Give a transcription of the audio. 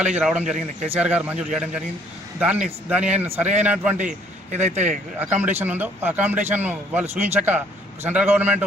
College రావడం జరిగింది. కేసీఆర్ గారు మంజూరు చేయడం జరిగింది. దాని అయిన సరైనటువంటి ఏదైతే అకామిడేషన్ ఉందో ఆ అకామిడేషన్ వాళ్ళు చూపించక సెంట్రల్ గవర్నమెంట్.